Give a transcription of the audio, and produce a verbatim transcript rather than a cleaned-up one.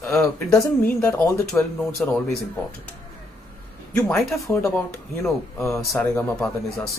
Uh, it doesn't mean that all the twelve notes are always important. You might have heard about, you know, uh, Saregama Padhanisa.